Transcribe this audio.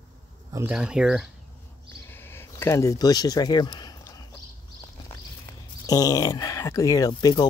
I'm down here cutting these bushes right here, and I could hear the big old